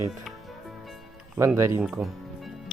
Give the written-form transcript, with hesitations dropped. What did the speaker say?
Мандаринку.